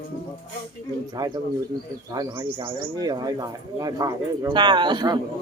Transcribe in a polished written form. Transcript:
เป็นสายธรรมยุตเป็นสายมหานิกายแล้วนี่หลายหลายหลายภาคเลย ค่ะ ข้าม